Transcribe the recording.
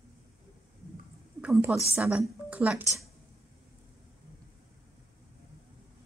COM port 7, collect.